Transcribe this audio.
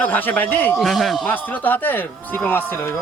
ঘাসে বাইদি মাছ ছিল তো হাতে, সিপে মাছ ছিল।